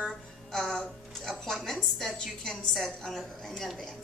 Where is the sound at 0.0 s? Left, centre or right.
Centre.